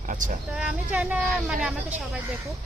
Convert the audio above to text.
আচ্ছা। তো আমি চাই না মানে আমাকে সবাই দেখুক।